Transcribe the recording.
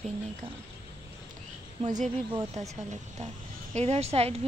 पीने का। मुझे भी बहुत अच्छा लगता है। इधर साइड भी।